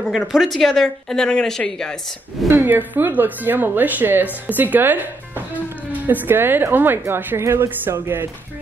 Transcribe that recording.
We're gonna put it together and then I'm gonna show you guys. Your food looks yummilicious. Is it good? It's good? Oh my gosh, your hair looks so good.